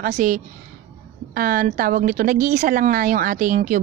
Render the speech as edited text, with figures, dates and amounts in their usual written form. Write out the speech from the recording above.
Kasi tawag nito, nag-iisa lang nga yung ating cube.